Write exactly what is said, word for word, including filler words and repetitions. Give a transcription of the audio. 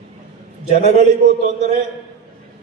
ಜನಗಳಿಗೂ ತೊಂದರೆ.